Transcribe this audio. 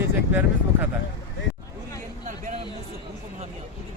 Diyeceklerimiz bu kadar. 우리 옛날 베라의 모습 궁금하면.